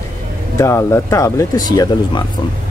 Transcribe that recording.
dal tablet sia dallo smartphone.